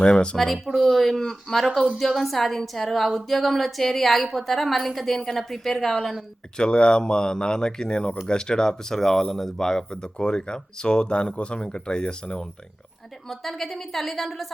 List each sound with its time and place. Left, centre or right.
0.0 s speech: left
0.3 s a woman's voice: centre
6.6 s speech: left
13.2 s a woman's voice: centre